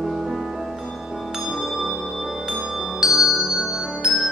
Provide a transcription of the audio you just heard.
(no speech)